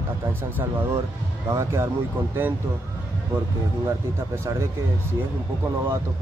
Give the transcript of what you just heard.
Acá en San Salvador van a quedar muy contentos porque es un artista, a pesar de que sí es un poco novato.